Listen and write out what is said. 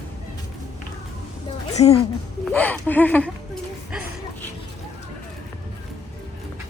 Давай.